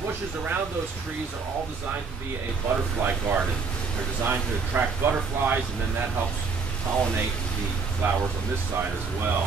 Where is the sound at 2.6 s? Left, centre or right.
Right.